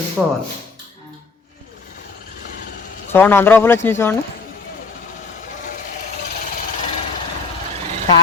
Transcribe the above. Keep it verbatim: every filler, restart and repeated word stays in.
చేసుకోవాలి. చూడండి, వంద రూపాయలు వచ్చినాయి చూడండి.